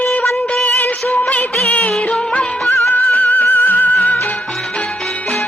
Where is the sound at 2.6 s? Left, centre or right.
Left.